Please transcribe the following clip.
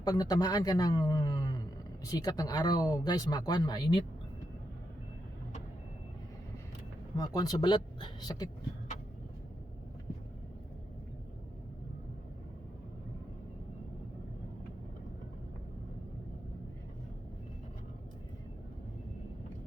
Pag natamaan ka ng sikat ng araw guys, makuan, mainit. Makuan sa balat, sakit.